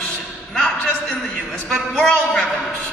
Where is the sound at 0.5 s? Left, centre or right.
Centre.